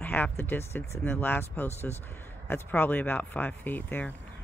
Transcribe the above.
Half the distance, and the last post is, that's probably about 5 feet there.